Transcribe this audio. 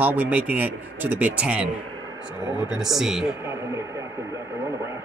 Probably making it to the Big Ten. So we're going to see.